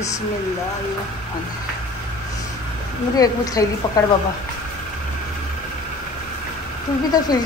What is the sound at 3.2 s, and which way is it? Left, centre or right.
Speech, centre.